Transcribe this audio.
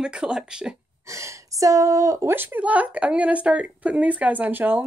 the collection. So wish me luck. I'm gonna start putting these guys on shelves.